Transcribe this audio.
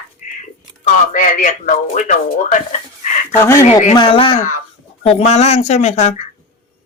พ่อแม่เรียกหนูหนู เขาให้หกมาล่าง หกมาล่างใช่ไหมคะ?